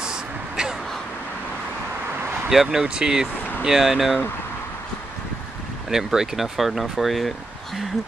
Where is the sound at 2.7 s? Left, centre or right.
Centre.